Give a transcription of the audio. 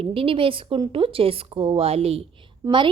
పిండిని వేసుకుంటూ చేసుకోవాలి. మరి.